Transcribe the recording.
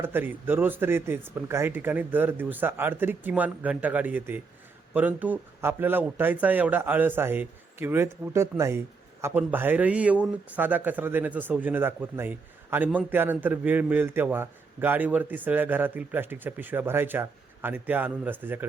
तरी दररोज तर येतेच, पण काही ठिकाणी दर दिवसाआड तरी किमान घंटागाडी येते. परंतु आपल्याला उठायचा एवढा आळस आहे की वेळेत उठत नाही. आपण बाहेरही येऊन साधा कचरा देण्याचं सौजन्य दाखवत नाही आणि मग त्यानंतर वेळ मिळेल तेव्हा गाडीवरती सगळ्या घरातील प्लास्टिकच्या पिशव्या भरायच्या आणि त्या आणून रस्त्याच्या.